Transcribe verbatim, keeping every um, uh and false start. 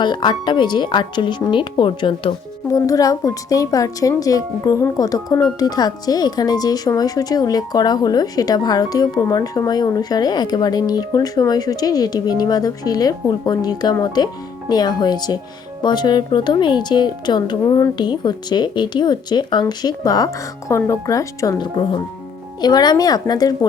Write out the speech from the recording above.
আটটা বেজে আটচল্লিশ মিনিট পর্যন্ত। বন্ধুরা, বুঝতেই পারছেন যে গ্রহণ কতক্ষণ অবধি থাকছে। এখানে যে সময়সূচি উল্লেখ করা হলো সেটা ভারতীয় প্রমাণ সময় অনুসারে একেবারে নির্ভুল সময়সূচি, যেটি বেণীমাধব শীলের ফুল পঞ্জিকা মতে নেওয়া হয়েছে। বছরের প্রথম এই যে চন্দ্রগ্রহণটি হচ্ছে, এটি হচ্ছে আংশিক বা খণ্ডগ্রাস চন্দ্রগ্রহণ। এবার আমি আপনাদের।